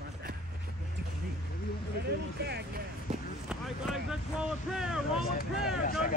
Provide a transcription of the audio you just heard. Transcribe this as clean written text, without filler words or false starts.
All right, guys, let's roll a pair. Roll a pair. Go.